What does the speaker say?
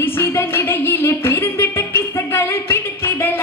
ശീതനിടയിലെ പെരുന്തിട്ട കിസ്സകളിൽ പിടിത്തിടല.